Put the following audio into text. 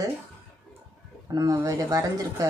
நம்ம வரைஞ்சிருக்க.